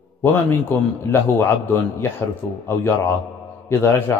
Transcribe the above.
ومن منكم له عبد يحرث أو يرعى، إذا رجع.